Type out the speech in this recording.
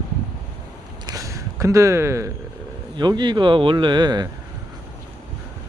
근데 여기가 원래